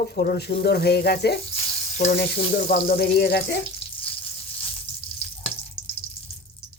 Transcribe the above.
ফোড়ন সুন্দর হয়ে গেছে, ফোড়নে সুন্দর গন্ধ বেরিয়ে গেছে।